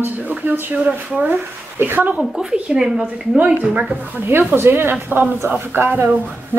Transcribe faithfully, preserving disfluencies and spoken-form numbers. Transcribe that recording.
Het is ook heel chill daarvoor. Ik ga nog een koffietje nemen, wat ik nooit doe. Maar ik heb er gewoon heel veel zin in. En vooral met de avocado.